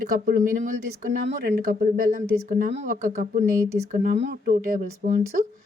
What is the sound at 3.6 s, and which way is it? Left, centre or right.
Speech, centre.